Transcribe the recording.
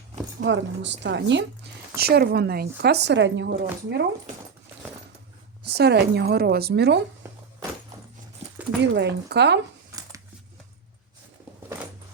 В гарному стані. Червоненька середнього розміру. Середнього розміру. Біленька.